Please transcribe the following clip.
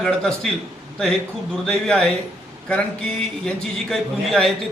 घडत असतील तर हे खूप दुर्दैवी आहे, कारण की यांची जी काही पुंजी आहे ते.